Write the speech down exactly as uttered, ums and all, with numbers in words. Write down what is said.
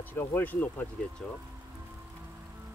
가치가 훨씬 높아지겠죠.